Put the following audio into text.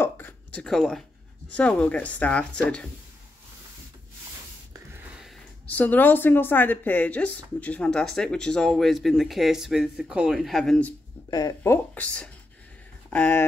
Book to colour. So we'll get started. So they're all single-sided pages, which is fantastic, which has always been the case with the Colouring Heaven's books.